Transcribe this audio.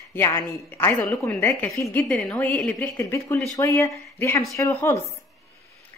يعني عايزه أقول لكم ان ده كفيل جدا ان هو يقلب ريحه البيت كل شوية ريحه مش حلوة خالص.